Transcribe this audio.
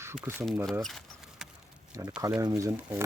Şu kısımları, yani kalemimizin